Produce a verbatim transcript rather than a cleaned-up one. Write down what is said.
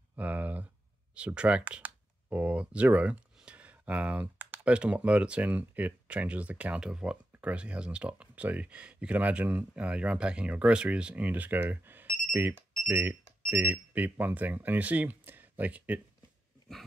uh, subtract, or zero, uh, based on what mode it's in, it changes the count of what Grocy has in stock. So you, you can imagine uh, you're unpacking your groceries and you just go beep, beep, beep, beep, one thing. And you see, like it,